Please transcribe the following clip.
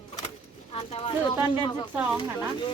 ซื้อตอนเดือน 12 ຫັ້ນນະ.